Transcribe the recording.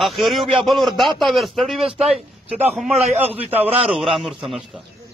اخر یو بیا بل ور داتا ور ستړي وسټای چې دا خو مړی اغزوی تا وراره ورا نور څه نشته.